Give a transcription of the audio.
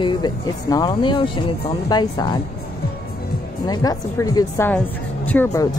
But it's not on the ocean, it's on the bayside. And they've got some pretty good sized tour boats.